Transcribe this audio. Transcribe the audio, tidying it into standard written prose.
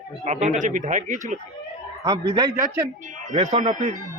আপনার কাছে বিধায়ক গিয়েছিল কি? হ্যাঁ, বিধায়ক যাচ্ছেন রেশন অফিস।